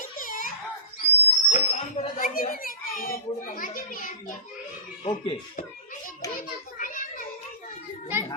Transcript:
Okay.